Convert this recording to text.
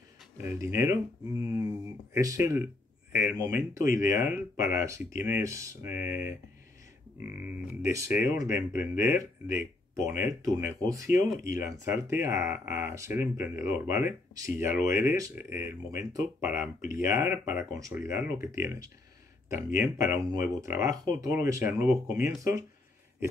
El dinero es el momento ideal para si tienes deseos de emprender, de poner tu negocio y lanzarte a ser emprendedor, ¿vale? Si ya lo eres, el momento para ampliar, para consolidar lo que tienes. También para un nuevo trabajo, todo lo que sea nuevos comienzos.